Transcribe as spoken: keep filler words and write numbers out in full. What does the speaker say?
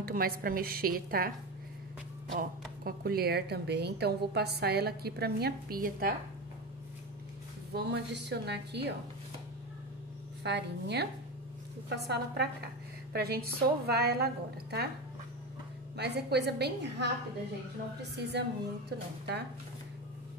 Muito mais pra mexer, tá? Ó, com a colher também. Então, vou passar ela aqui pra minha pia, tá? Vamos adicionar aqui, ó, farinha. Vou passar ela pra cá, pra gente sovar ela agora, tá? Mas é coisa bem rápida, gente, não precisa muito não, tá?